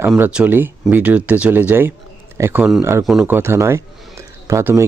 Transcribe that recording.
আমরা চলি, ভিডিওতে চলে যাই। এখন আর কোনো কথা নয়। প্রাথমিক।